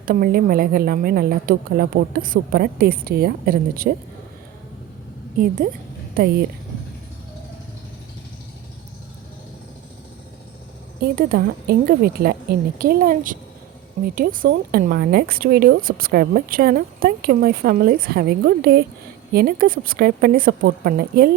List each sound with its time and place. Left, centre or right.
0.0 s speech: right
11.0 s speech: right